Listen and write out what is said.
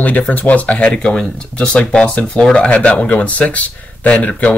Only difference was I had it going, just like Boston, Florida, I had that one going 6. That ended up going.